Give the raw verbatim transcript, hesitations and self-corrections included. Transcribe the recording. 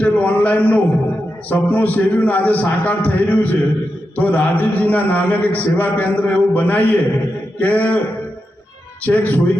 ઓનલાઈનનું સપનું સેવ્યું ને આજે સાકાર થઈ રહ્યું છે. તો રાજીવજીના નામે કંઈક સેવા કેન્દ્ર એવું બનાવીએ કે છેક સોઈ.